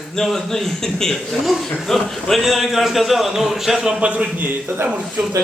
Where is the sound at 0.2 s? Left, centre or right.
Centre.